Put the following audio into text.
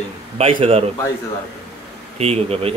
22,000। 22,000 रुपये। ठीक हो गया भाई।